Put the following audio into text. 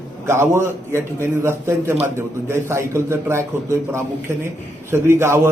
गावं या ठिकाणी रस्त्यांच्या माध्यमातून ज्या सायकलचा ट्रॅक होतोय, प्रामुख्याने सगळी गावं.